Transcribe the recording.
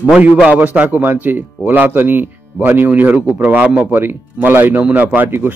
म युवा अवस्थाको मान्छे होला त नि भनी उनीहरूको प्रभावमा परे। मलाई नमुना पार्टीको।